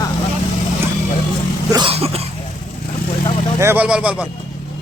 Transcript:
হ্যাঁ, বল বল বল বল।